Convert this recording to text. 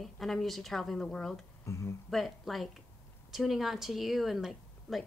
And I'm usually traveling the world, but like tuning on to you and like.